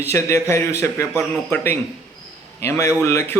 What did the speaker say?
નીચે દેખાઈ રહ્યું છે પેપરનું કટિંગ, એમાં એવું લખ્યું.